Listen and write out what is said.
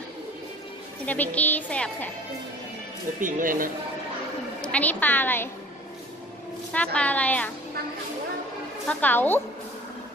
มีแต่บิกกี้แซ่บค่ะ ปิ้งเลยนะ อันนี้ปลาอะไร ถ้าปลาอะไรอ่ะ ปลาเก๋า